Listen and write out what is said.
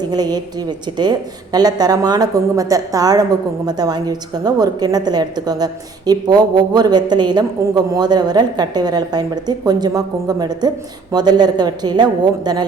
ஏற்றி வச்சுட்டு நல்ல தரமான குங்குமத்தை, தாழம்பு குங்குமத்தை வாங்கி வச்சுக்கோங்க. ஒரு கிண்ணத்தில் எடுத்துக்கோங்க. இப்போது ஒவ்வொரு வெத்தலையிலும் உங்கள் மோதிர விரல், கட்டை விரல் பயன்படுத்தி கொஞ்சமாக குங்குமம் எடுத்து முதல்ல இருக்க வெற்றியில் ஓம்.